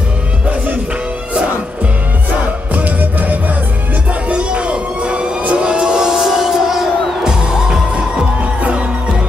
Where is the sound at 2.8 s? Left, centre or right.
Right.